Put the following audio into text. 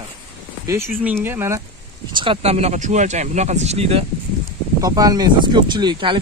500 mingga mana hech qayerdan bunaqa chuvalchang, bunaqa zichlikda topolmaysiz. Ko'pchilik.